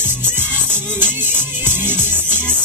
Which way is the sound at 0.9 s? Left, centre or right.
Right.